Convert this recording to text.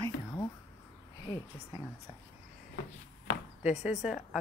I know. Hey, just hang on a sec. This is a